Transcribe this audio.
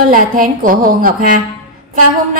Là tháng của Hồ Ngọc Hà. Và hôm nay.